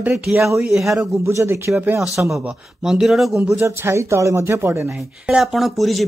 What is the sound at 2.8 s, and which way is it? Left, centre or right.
Speech, centre.